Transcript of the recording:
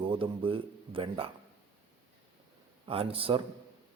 ഗോതമ്പ്, വെണ്ട. ആൻസർ.